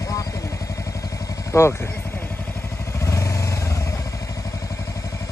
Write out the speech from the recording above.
Walking. Okay. This way.